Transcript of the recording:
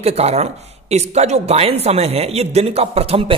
के कारण इसका जो गायन समय है ये दिन का प्रथम।